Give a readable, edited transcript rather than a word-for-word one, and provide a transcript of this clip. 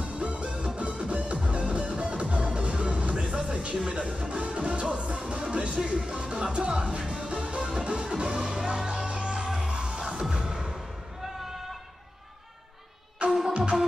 目指せ金メダル。トス、レシーブ、アタック。